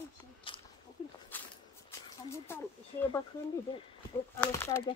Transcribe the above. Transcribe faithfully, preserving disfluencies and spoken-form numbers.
Bugün ben buradan şeye bakayım dedim. O Anastasia.